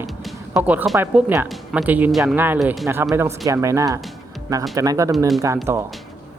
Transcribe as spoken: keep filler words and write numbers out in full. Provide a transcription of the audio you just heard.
พอกดเข้าไปปุ๊บเนี่ยมันจะยืนยันง่ายเลยนะครับ ไม่ต้องสแกนใบหน้านะครับ จากนั้นก็ดำเนินการต่อ